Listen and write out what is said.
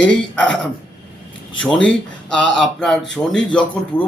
এই শনি আপনার শনি যখন পূর্ব